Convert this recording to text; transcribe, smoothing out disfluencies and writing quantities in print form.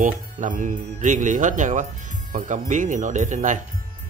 Nằm riêng lẻ hết nha các bác. Phần cảm biến thì nó để trên này.